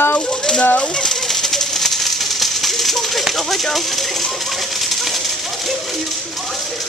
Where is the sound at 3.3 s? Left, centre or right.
Centre.